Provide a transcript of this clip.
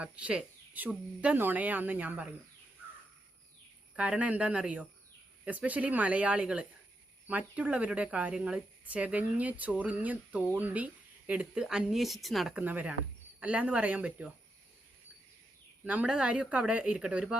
പക്ഷേ ശുദ്ധ നുണയാന്ന് ഞാൻ പറയും. കാരണം എന്താണെന്നറിയോ? എസ്പെഷ്യലി മലയാളികൾ മറ്റുള്ളവരുടെ കാര്യങ്ങൾ ചെകഞ്ഞ് ചൊറിഞ്ഞ് തോണ്ടി എടുത്ത് അന്വേഷിച്ച് നടക്കുന്നവരാണ്. അല്ലാന്ന് പറയാൻ പറ്റുമോ? നമ്മുടെ കാര്യമൊക്കെ അവിടെ ഇരിക്കട്ടെ.